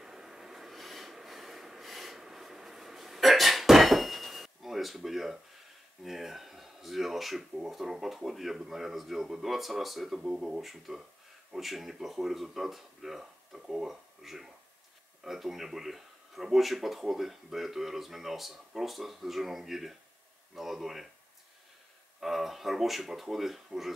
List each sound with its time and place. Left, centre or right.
0.0 s a sound: centre
6.0 s speech: centre
10.2 s speech: centre
10.6 s speech: centre
22.2 s speech: centre